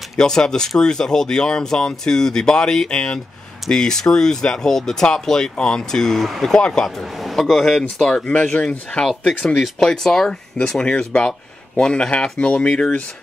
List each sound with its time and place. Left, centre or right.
0.2 s speech: centre